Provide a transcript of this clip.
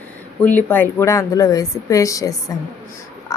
ఉల్లిపాయలు కూడా అందులో వేసి పేస్ట్ చేసాము.